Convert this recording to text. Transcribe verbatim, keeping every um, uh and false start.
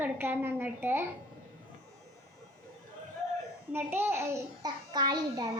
കൊടുക്കാൻ. എന്നിട്ട് എന്നിട്ട് തക്കാളി ഇടണം.